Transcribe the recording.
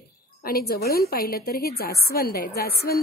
आणि जवळून पाहिलं तर हे जास्वंद आहे. जास्वंद.